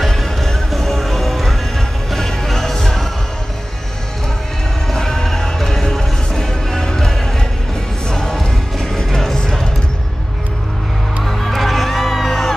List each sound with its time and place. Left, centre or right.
0.0 s music: centre
4.8 s music: centre
11.2 s music: centre